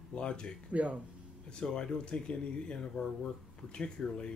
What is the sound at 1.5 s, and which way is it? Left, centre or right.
Speech, left.